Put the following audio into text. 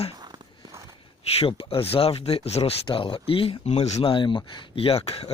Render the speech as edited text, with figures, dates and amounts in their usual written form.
Щоб завжди зростало. І ми знаємо, як.